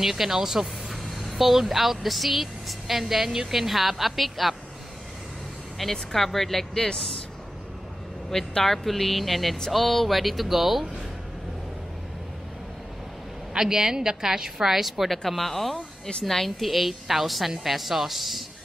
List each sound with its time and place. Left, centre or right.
0.0 s speech: centre
1.1 s a woman's voice: centre
5.8 s a woman's voice: centre
8.3 s a woman's voice: centre
13.5 s a woman's voice: centre
15.0 s a woman's voice: centre